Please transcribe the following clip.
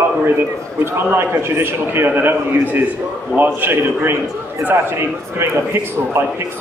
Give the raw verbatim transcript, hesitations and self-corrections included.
Algorithm, which unlike a traditional keyer that only uses one shade of green, is actually doing a pixel by pixel.